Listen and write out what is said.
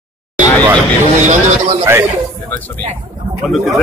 Agora. Aí. Quando quiser.